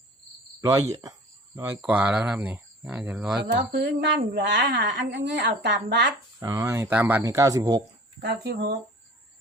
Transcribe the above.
100กว่าแล้วครับนี่ น่าจะ100กว่า แล้วพื้นมั่นเหรอหาอันนี้เอาตามบัตร อ๋อนี่ตามบัตรนี่96 96